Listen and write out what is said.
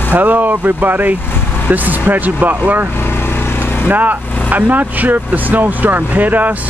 Hello everybody, this is Patrick Butler. Now, I'm not sure if the snowstorm hit us.